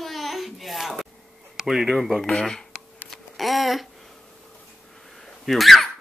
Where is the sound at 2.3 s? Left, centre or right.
Centre.